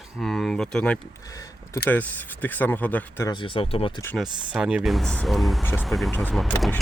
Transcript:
Bo to tutaj jest, w tych samochodach teraz jest automatyczne ssanie, więc on przez pewien czas ma podniesione.